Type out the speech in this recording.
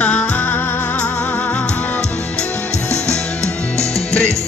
Tres.